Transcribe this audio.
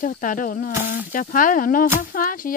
Cho ta đâu nó cho phá là nó phát phá.